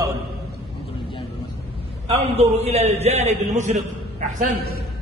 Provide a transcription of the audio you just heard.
انظر إلى الجانب المشرق. أحسنت.